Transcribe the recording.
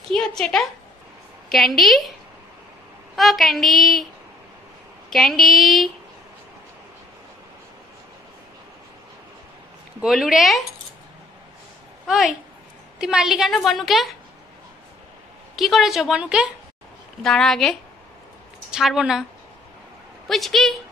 কি হচ্ছে এটা? ক্যান্ডি, ও ক্যান্ডি, ক্যান্ডি, গোলু রে, ওই তুই মারলি কেন বনুকে? কি করেছো বনুকে? দাঁড়া আগে, ছাড়বো না। পুচকি।